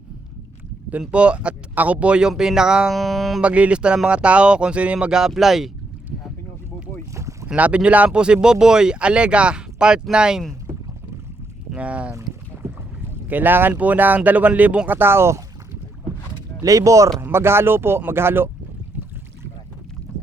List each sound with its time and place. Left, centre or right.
1.1 s speech: centre
2.3 s speech: centre
2.9 s speech: centre
3.4 s speech: right; by 5.7 s centre
7.1 s boat: right
7.4 s speech: right
11.7 s boat: right
12.6 s boat: right
13.2 s speech: right
14.8 s speech: right
16.6 s speech: right
17.2 s speech: right